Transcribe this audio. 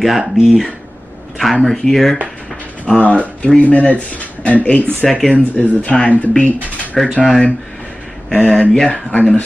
Got the timer here. 3 minutes and 8 seconds is the time to beat her time. And yeah, I'm gonna